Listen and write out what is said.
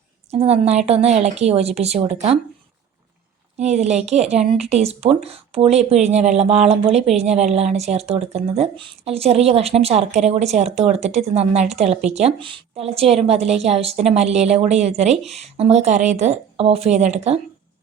ഇത് നന്നായിട്ടൊന്ന് ഇളക്കി യോജിപ്പിച്ച് കൊടുക്കാം. ഇനി ഇതിലേക്ക് 2 ടീസ്പൂൺ പുളി പിഴിഞ്ഞ വെള്ളം, വാളംപുളി പിഴിഞ്ഞ വെള്ളമാണ് ചേർത്ത് കൊടുക്കുന്നത്. അതിൽ ചെറിയ കഷ്ണം ശർക്കര കൂടി ചേർത്ത് കൊടുത്തിട്ട് ഇത് നന്നായിട്ട് തിളപ്പിക്കാം. തിളച്ച് വരുമ്പോൾ അതിലേക്ക് ആവശ്യത്തിന് മല്ലിയില കൂടി വിതറി നമുക്ക് കറി ഇത് ഓഫ് ചെയ്തെടുക്കാം.